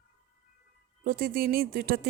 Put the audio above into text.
প্রতিদিনই 2টা।